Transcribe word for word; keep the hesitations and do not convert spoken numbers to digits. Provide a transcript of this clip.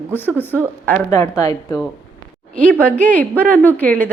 ಗುಸುಗುಸು ಹರಿದಾಡ್ತಾ ಇತ್ತು. ಈ ಬಗ್ಗೆ ಇಬ್ಬರನ್ನು ಕೇಳಿದ.